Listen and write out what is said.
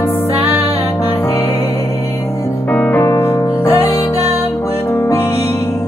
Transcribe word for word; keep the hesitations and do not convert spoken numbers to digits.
Inside my head, lay down with me.